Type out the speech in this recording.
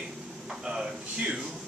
Q.